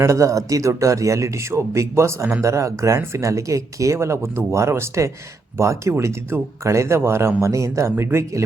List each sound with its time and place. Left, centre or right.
0.0 s speech: right
2.4 s speech: right
6.3 s speech: right
6.7 s speech: right
7.4 s speech: right